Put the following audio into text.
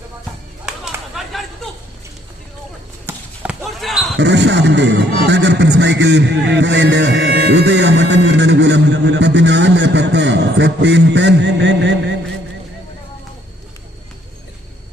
റഷാദിന്റെ തകർപ്പൻ സ്പൈക്കിൽ പോയിന്റ് ഉദയ മട്ടന്നൂരിന് അനുകൂലം. 14-10, 14-10.